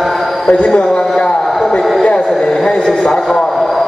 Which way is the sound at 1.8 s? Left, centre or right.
Centre.